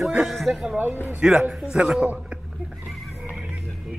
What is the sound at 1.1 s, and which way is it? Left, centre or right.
Speech, centre.